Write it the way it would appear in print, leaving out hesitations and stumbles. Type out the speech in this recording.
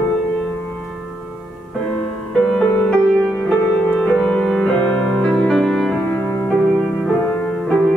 (no speech)